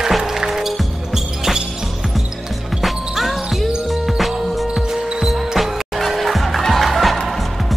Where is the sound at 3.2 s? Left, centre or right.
Centre.